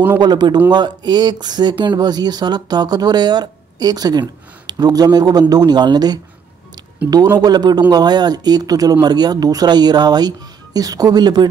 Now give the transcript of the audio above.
दोनों को लपेटूंगा। एक सेकंड बस, ये साला ताकतवर है यार। एक सेकंड रुक जा, मेरे को बंदूक निकालने दे। दोनों को लपेटूंगा भाई आज। एक तो चलो मर गया, दूसरा ये रहा भाई, इसको भी लपेट।